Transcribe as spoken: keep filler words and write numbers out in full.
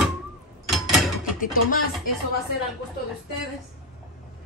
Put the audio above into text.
Un poquitito más. Eso va a ser al gusto de ustedes.